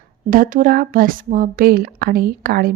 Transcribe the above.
धतुरा, भस्म, बेल आणि काळी.